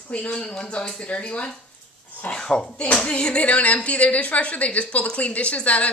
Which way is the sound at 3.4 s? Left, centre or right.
Left.